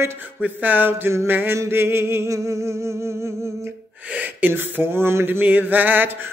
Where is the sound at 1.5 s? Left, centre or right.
Right.